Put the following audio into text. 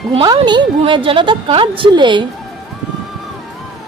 ঘুমাওনি? ঘুমের জন্য তো কাঁদছিলে।